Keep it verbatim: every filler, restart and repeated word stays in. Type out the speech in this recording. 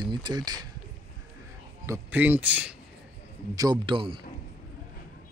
Limited. The paint job done.